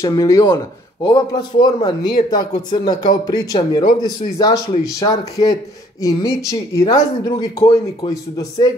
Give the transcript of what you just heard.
Miliona. Ova platforma nije tako crna kao pričam, jer ovdje su izašli i Shark Hat i Michi i razni drugi coini koji su dosegnuli.